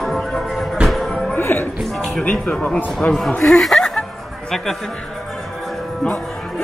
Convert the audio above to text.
Si tu ripes, par contre, c'est pas ouf. C'est ça que t'as fait? Non?